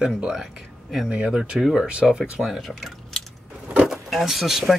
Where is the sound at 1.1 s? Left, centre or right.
Right.